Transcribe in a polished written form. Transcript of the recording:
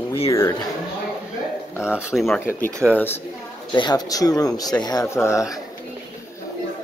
Weird flea market because they have two rooms. They have